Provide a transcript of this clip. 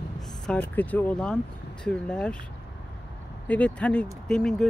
Sarkıcı olan türler. Evet, hani demin